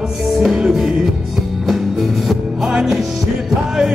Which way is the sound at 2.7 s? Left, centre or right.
Centre.